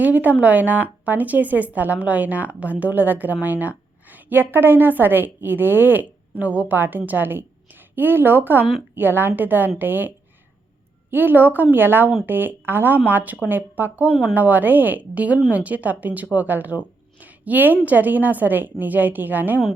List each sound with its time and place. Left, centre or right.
0.0 s a woman's voice: right
11.1 s speech: right